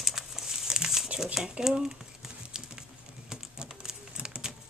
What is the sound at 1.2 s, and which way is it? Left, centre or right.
Speech, centre.